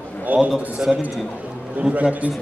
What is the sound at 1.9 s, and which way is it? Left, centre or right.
Mantra, right.